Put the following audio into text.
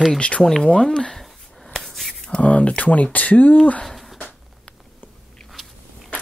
Page 21, on to 22.